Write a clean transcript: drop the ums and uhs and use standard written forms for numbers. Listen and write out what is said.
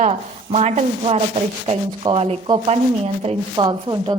మాటల ద్వారా పరిష్కరించుకోవాలి. కోపాన్ని నియంత్రించుకోవాల్సి ఉంటుంది.